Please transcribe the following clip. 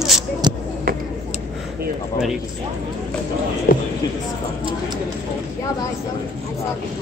Ready. Yeah, but I suck.